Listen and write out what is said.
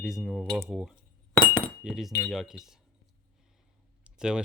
Різну вагу і різну якість. Це лише